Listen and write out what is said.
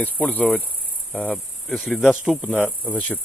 Использовать, если доступно, значит,